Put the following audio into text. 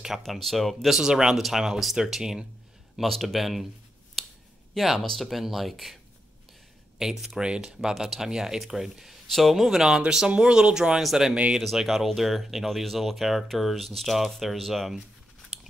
Kept them. So this was around the time I was 13. Must have been, yeah, must have been like 8th grade about that time. Yeah, 8th grade. So moving on, there's some more little drawings that I made as I got older. You know, these little characters and stuff. There's